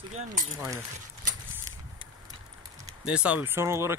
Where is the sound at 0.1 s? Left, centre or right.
Right.